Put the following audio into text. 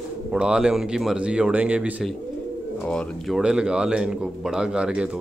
उड़ा लें, उनकी मर्ज़ी है, उड़ेंगे भी सही। और जोड़े लगा लें इनको बड़ा करके तो।